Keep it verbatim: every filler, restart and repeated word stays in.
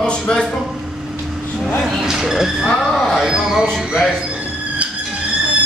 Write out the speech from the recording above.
Silvestro? Ah, il nonno Silvestro.